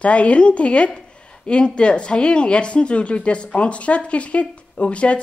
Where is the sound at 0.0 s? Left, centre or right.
Left.